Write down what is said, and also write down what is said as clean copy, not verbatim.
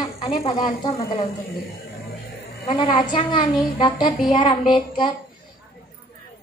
అనే పదాలతో మొదలవుతుంది. మన రాజ్యాంగాన్ని డాక్టర్ బిఆర్ అంబేద్కర్.